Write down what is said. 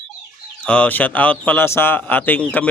Oh, shout out pala sa ating kami.